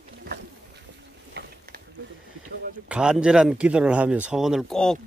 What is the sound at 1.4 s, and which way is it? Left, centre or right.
Mechanisms, right.